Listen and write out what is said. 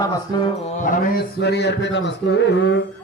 అస్తు పరమేశ్వరి అర్పితమస్తు.